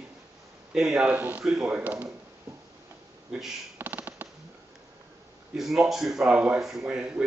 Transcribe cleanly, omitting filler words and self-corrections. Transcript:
Any article critical of our government, which is not too far away from where